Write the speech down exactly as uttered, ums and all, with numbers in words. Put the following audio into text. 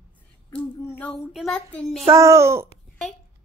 Do you know the Muffin Man? So.